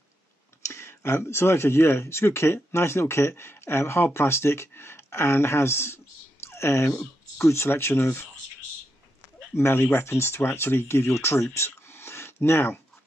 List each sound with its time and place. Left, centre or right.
0.7 s speech: left
6.4 s clicking: left
7.3 s speech: left
9.6 s speech: left